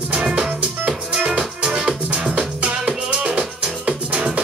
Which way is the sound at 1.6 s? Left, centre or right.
Centre.